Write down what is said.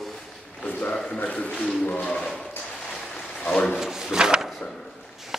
Is that connected to, the back center?